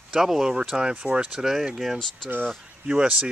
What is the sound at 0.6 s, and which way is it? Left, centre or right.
Speech, centre.